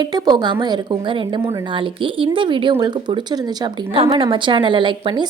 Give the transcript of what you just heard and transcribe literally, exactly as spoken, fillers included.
கெட்டு போகாமல் இருக்குங்க ரெண்டு மூணு நாளைக்கு. இந்த வீடியோ உங்களுக்கு பிடிச்சிருந்துச்சு அப்படின்னா நம்ம சேனலை லைக் பண்ணி.